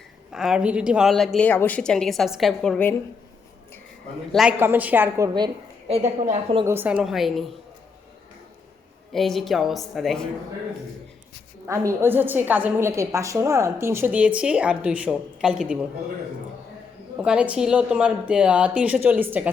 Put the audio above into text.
আর ভিডিওটি ভালো লাগলে অবশ্যই চ্যানেলটিকে সাবস্ক্রাইব করবেন, like comment share করবেন। এই দেখুন এখনও গোছানো হয়নি, এই যে কি অবস্থা দেখেন। আমি ওই যে হচ্ছে কাজের মহিলাকে 500 না 300 দিয়েছি, আর 200 কালকে দিব। ওখানে ছিল তোমার 340 টাকা।